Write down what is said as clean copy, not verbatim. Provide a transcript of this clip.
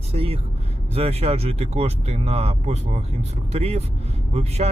Їх, заощаджуйте кошти на послугах інструкторів, вивчайте.